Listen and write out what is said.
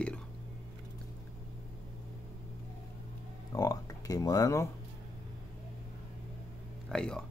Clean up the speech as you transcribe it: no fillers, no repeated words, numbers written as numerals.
Então, ó, tá queimando. Aí, ó.